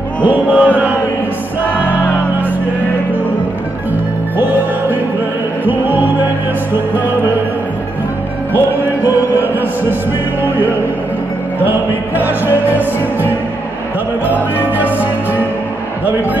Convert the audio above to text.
Umoran i sam na svijetu, pola litre tuge mjesto kave, molim Boga da se smiluje, da mi kaže gdje si ti, da me voli gdje si ti, da mi.